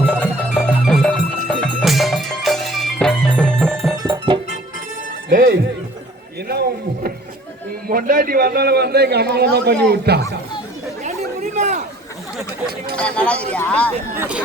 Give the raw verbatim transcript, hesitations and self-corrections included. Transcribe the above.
டேய், என்ன உன் உன் பொண்டாட்டி வந்தாலும் வந்தா எங்க அம்மா தான் பண்ணி விட்டா. நல்லா இருக்கிறியா?